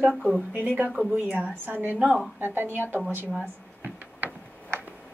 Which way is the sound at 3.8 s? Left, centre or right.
Right.